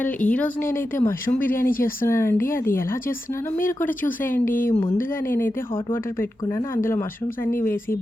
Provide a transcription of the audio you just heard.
ఈరోజు నేనైతే మష్రూమ్ బిర్యానీ చేస్తున్నానండి. అది ఎలా చేస్తున్నానో మీరు కూడా చూసేయండి. ముందుగా నేనైతే హాట్ వాటర్ పెట్టుకున్నాను. అందులో మష్రూమ్స్ అన్నీ వేసి